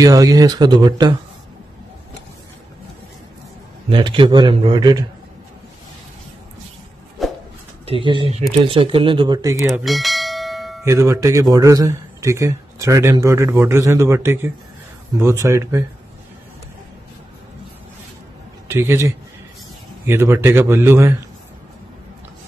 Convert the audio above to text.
ये आ गया है इसका दुपट्टा, नेट के ऊपर एम्ब्रॉयडर्ड। ठीक है जी, डिटेल चेक कर लें दुपट्टे की आप लोग। ये दुपट्टे के बॉर्डर्स हैं, ठीक है, thread embroidered borders हैं दुपट्टे के बोथ साइड पे। ठीक है जी, ये दुपट्टे का पल्लू है।